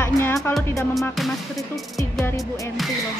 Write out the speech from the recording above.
Kalau tidak memakai masker itu 3000 NT loh.